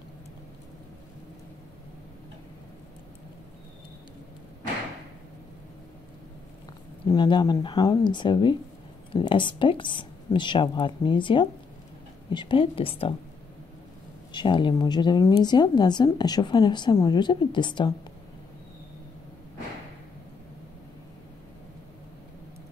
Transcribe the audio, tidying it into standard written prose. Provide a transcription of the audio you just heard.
قلنا دائما نحاول نسوي ال aspects متشابهات، mesial يشبه ال distal. الأشياء اللي موجودة بال mesial لازم أشوفها نفسها موجودة بال distal.